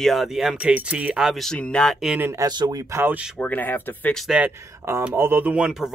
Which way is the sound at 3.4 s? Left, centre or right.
Left.